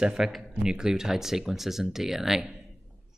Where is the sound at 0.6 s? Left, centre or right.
Centre.